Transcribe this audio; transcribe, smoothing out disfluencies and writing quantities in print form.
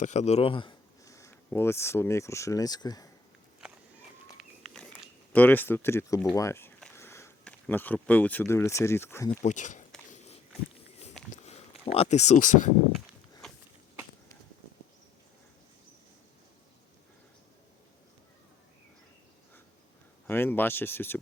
Така дорога, вулиця Соломії Крушельницької. Туристи тут рідко бувають. На Кропиву цю дивляться рідко і на потяг. От Ісус. А він бачить всю цю.